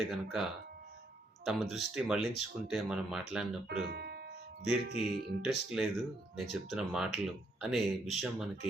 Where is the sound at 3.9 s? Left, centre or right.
Right.